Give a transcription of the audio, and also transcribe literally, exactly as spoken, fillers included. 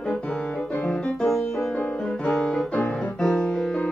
(no speech)